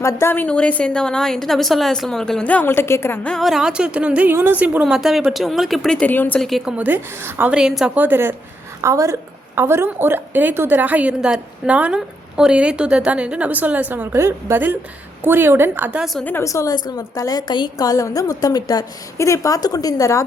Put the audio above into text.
மத்தாவின் ஊரை சேர்ந்தவனா என்று நபி ஸல்லல்லாஹு அலைஹி வஸல்லம் அவர்கள் வந்து அவங்கள்ட்ட கேட்குறாங்க. அவர் ஆச்சரியத்துடன் வந்து யூனுஸ் இப்னு மத்தாவை பற்றி உங்களுக்கு எப்படி தெரியும்னு சொல்லி கேட்கும்போது, அவர் என் சகோதரர், அவரும் ஒரு இறை தூதராக இருந்தார், நானும் ஒரு இறை தூதர் தான் என்று நபி ஸல்லல்லாஹு அலைஹி வஸல்லம் அவர்கள் பதில் கூறியவுடன் அதாஸ் வந்து நபி ஸல்லல்லாஹு அலைஹி வஸல்லம் தலை, கை, காலை வந்து முத்தமிட்டார். இதை பார்த்து கொண்டிருந்த.